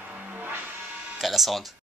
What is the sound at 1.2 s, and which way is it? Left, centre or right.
Speech, centre.